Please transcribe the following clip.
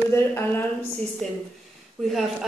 Intruder alarm system. We have.